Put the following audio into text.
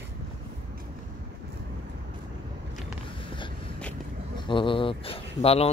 Xo'p, balon.